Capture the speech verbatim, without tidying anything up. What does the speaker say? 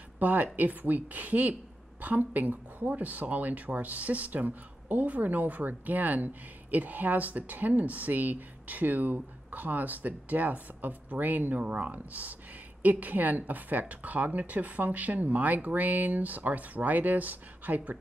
But if we keep pumping cortisol into our system over and over again, it has the tendency to cause the death of brain neurons. It can affect cognitive function, migraines, arthritis, hypertension.